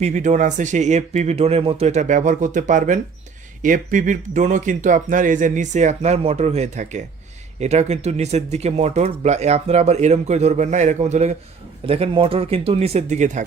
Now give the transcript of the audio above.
Drone আছে, সেই FPV ড্রোনের মতো এটা ব্যবহার করতে পারবেন। এফপিভি ড্রোনও কিন্তু আপনার এই যে নিচে আপনার মোটর হয়ে থাকে, এটাও কিন্তু নিচের দিকে মোটর। আপনারা আবার এরকম করে ধরবেন না, এরকম ধরে দেখেন মোটর কিন্তু নিচের দিকে থাকে।